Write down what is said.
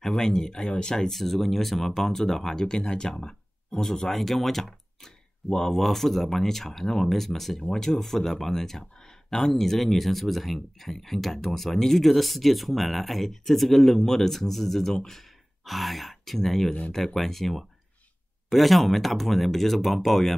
还问你，哎呦，下一次如果你有什么帮助的话，就跟他讲嘛。红薯说，哎，你跟我讲，我负责帮你抢，反正我没什么事情，我就负责帮人抢。然后你这个女生是不是很感动，是吧？你就觉得世界充满了爱，在这个冷漠的城市之中，哎呀，竟然有人在关心我。不要像我们大部分人，不就是光抱怨。